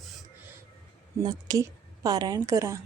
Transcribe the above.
नक्की पारायण करा.